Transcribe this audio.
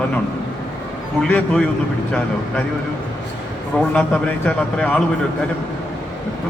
നടനുണ്ട്, പുള്ളിയെ പോയി ഒന്ന് പിടിച്ചാലോ? കാര്യം ഒരു റോളിനകത്ത് അഭിനയിച്ചാൽ അത്രയും ആൾ വരും. കാര്യം.